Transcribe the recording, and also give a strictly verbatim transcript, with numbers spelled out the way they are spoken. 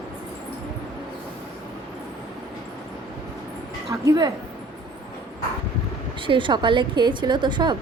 থাকিবে। সেই সকালে খেয়েছিল তো সব।